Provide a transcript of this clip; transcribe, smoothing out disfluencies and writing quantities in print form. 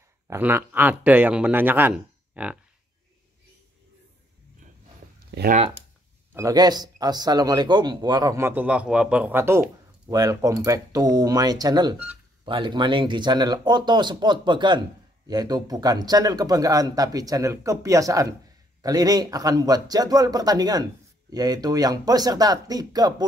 Karena ada yang menanyakan ya. Ya. Halo guys, assalamualaikum warahmatullahi wabarakatuh. Welcome back to my channel. Balik maning di channel Otosport Bagan, yaitu bukan channel kebanggaan tapi channel kebiasaan. Kali ini akan membuat jadwal pertandingan, yaitu yang peserta 30.